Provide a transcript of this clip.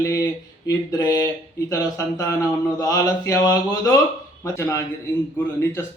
ಇದ್ದರೆ ಈ ಥರ ಸಂತಾನ ಅನ್ನೋದು ಆಲಸ್ಯವಾಗುವುದು ಮತ್ತು ಚೆನ್ನಾಗಿ ಗುರು ನೀಚ.